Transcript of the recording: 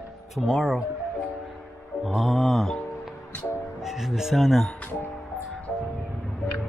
Tomorrow. Ah, this is the sauna.